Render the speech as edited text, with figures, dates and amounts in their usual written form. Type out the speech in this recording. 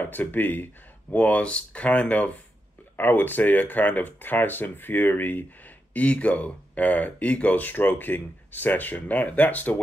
To be was kind of, I would say, a kind of Tyson Fury ego stroking session. That's the